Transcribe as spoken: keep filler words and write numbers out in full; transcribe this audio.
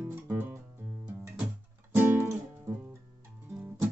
(no speech)